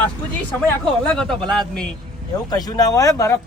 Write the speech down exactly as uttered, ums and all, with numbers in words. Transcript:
બાસ્કુજી, સમય આખો અલગ હતો ભલા આદમી. એવું કશું ના હોય, બરફ.